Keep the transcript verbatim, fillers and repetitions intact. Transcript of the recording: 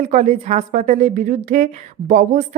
College হাসপাতালের বিরুদ্ধে ব্যবস্থা।